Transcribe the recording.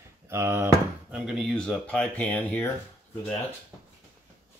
I'm going to use a pie pan here for that.